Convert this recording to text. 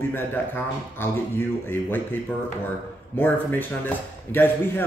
Obimed.com. I'll get you a white paper or more information on this. And guys, we have